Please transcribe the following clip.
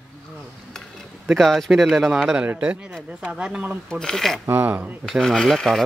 ഇത് കാശ്മീരല്ലല്ലോ, നാടനല്ലേ ഇട്ട്? ഇത് സാധാരണ നമ്മൾ പൊടിച്ചിട്ടേ. ആ, പക്ഷെ നല്ല കളർ.